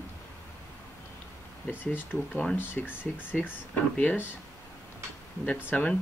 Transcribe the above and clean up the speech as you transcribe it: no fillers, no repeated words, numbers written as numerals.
This is 2.666 amperes. That 7.